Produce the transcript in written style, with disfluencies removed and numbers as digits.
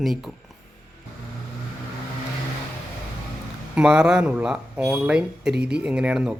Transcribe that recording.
നീക്കും. മാറാനുള്ള ഓൺലൈൻ രീതി എങ്ങനെയാണെന്ന് നോക്കാം.